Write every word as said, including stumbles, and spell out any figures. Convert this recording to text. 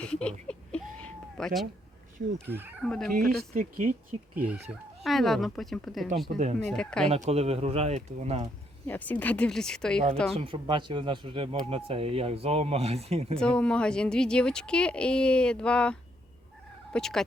Схоже. Побачимо. Щуки. Будемо перес... Кисти, кіті, кися. Ай, ладно, потім подивимося. Потім подивимося. Не лякай. Лена коли вигружає, то вона. Я завжди дивлюсь, хто і хто. Да, щоб, щоб бачили нас вже можна це, як зоомагазин. Зоомагазин. Дві дівчатки і два. Почекайте.